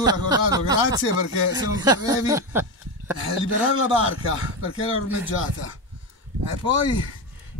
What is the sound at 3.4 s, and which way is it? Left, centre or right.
Speech, left.